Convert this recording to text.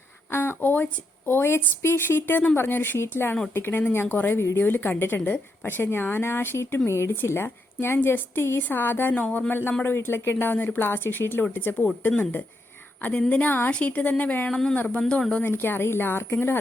OHP sheet എന്നും പറഞ്ഞൊരു ഷീറ്റിലാണ് ഒട്ടിക്കണതെന്ന് ഞാൻ കുറേ വീഡിയോയിൽ കണ്ടിട്ടുണ്ട്. പക്ഷേ ഞാൻ ആ ഷീറ്റ് മേടിച്ചില്ല. ഞാൻ ജസ്റ്റ് ഈ സാധാ നോർമൽ നമ്മുടെ വീട്ടിലൊക്കെ ഉണ്ടാകുന്ന ഒരു പ്ലാസ്റ്റിക് ഷീറ്റിൽ ഒട്ടിച്ചപ്പോൾ ഒട്ടുന്നുണ്ട്. അതെന്തിനാ ആ ഷീറ്റ് തന്നെ വേണമെന്ന് നിർബന്ധമുണ്ടോയെന്ന് എനിക്കറിയില്ല. ആർക്കെങ്കിലും